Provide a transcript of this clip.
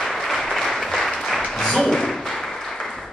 So.